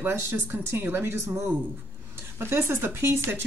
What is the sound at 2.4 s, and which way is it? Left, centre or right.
Speech, right.